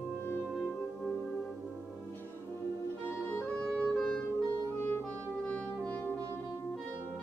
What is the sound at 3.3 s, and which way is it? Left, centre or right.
Music, left.